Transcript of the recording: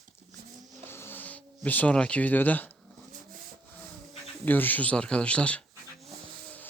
Bir sonraki videoda görüşürüz arkadaşlar.